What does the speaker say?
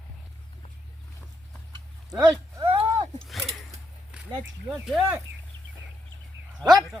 એય! લે, ચિયો છે. હટ!